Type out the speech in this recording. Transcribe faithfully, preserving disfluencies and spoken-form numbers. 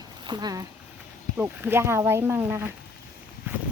มา ปลูกหญ้าไว้มั่งนะคะ